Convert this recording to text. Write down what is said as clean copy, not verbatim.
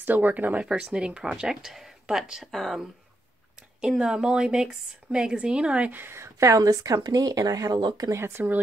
Still working on my first knitting project, but in the Mollymakes magazine, I found this company and I had a look, and they had some really